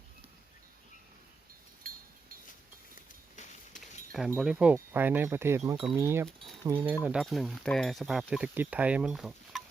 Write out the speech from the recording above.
การบริโภคภายในประเทศมันก็มีครับมีในระดับหนึ่ง แต่สภาพเศรษฐกิจไทยมันก็